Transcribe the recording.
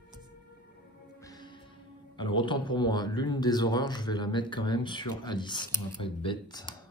Alors autant pour moi, l'une des horreurs, je vais la mettre quand même sur Alice. On va pas être bête.